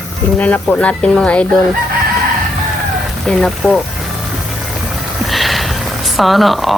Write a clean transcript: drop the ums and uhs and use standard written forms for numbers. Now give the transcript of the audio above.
Tingnan na po natin, mga idol. Yan na po. Sana.